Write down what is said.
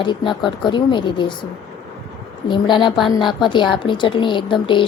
રીતના કટ કરી ઉમેરી દઈશું. લીમડાના પાન નાખવાથી આપણી ચટણી એકદમ ટેસ્ટ.